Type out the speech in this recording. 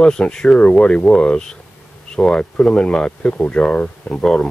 Wasn't sure what he was, so I put him in my pickle jar and brought him